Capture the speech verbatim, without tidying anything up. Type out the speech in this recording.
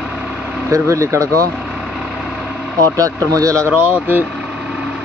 फिर भी लिकड़ को। और ट्रैक्टर मुझे लग रहा हो कि।